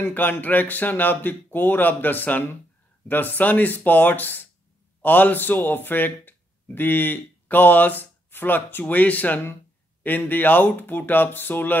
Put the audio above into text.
And contraction of the core of the sun, the sunspots also affect the cause fluctuation in the output of solar.